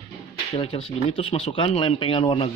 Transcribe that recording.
Kira-kira segini, terus masukkan lempengan warna.